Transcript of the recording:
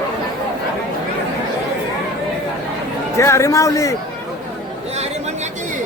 जय Hari माऊली.